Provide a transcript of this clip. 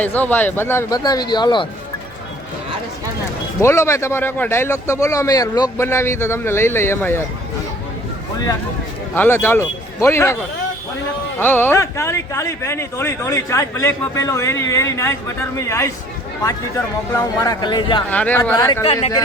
સો ભાઈ, બનાવી બનાવી દો. હાલો, બોલો ભાઈ, તમારો એકવાર ડાયલોગ તો બોલો. અમે યાર બ્લોગ બનાવી તો તમને લઈ લઈએ એમાં યાર. હાલો, ચાલો, બોલી નાખો. હા. કાળી કાળી ભેની, ધોળી ધોળી છાશ, બ્લેક માં પેલો, very very nice, butter me ice, 5 litre મોકલાવું મારા કલેજા. આ અરે મારા કલેજા. દ્વારકા નગરી.